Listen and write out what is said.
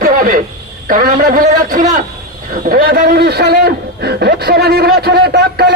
হবে, কারণ আমরা ভুলে যাচ্ছি না 2019 সালে লোকসভা নির্বাচনের প্রাককালে।